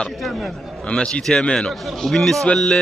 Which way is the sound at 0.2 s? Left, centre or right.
Centre.